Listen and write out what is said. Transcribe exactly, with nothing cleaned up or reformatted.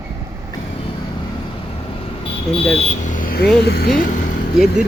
இந்த வேலுக்கு எதிர்.